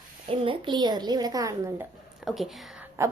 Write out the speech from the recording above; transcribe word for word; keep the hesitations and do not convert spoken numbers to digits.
എന്ന് ക്ലിയർലി ഇവിടെ കാണുന്നുണ്ട്. ഓക്കെ.